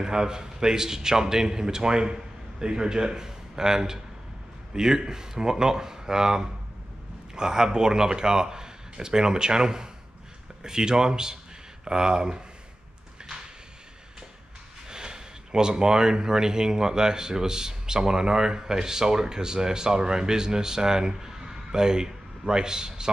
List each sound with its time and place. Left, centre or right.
0.0 s speech: centre
14.9 s speech: centre